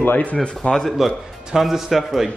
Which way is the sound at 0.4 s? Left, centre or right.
Left.